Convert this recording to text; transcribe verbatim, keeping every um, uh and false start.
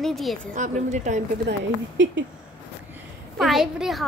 नहीं दिए थे। आपने मुझे टाइम पे बताया ही नहीं। Five.